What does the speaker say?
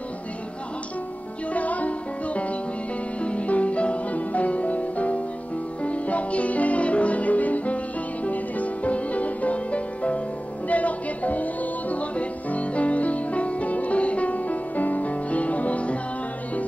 Nos deja llorando quimera. No quiero arrepentirme después de lo que pudo haber sido y no fue. Quiero gozar.